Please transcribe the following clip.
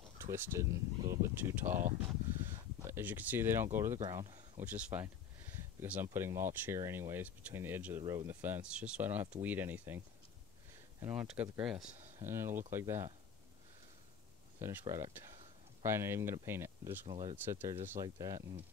twisted and a little bit too tall. But as you can see, they don't go to the ground, which is fine, because I'm putting mulch here anyways between the edge of the road and the fence, just so I don't have to weed anything. I don't have to cut the grass, and it'll look like that. Finished product. Probably not even going to paint it. I'm just going to let it sit there just like that and